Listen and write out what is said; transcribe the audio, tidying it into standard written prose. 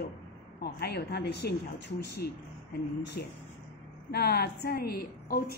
哦，还有它的线条粗细很明显。那在 OT。